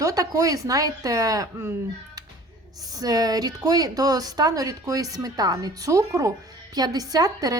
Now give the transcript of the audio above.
До такої, знаєте, до стану рідкої сметани. Цукру 50.